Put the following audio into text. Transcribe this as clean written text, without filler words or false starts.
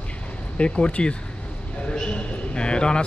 एक और चीज़, राना।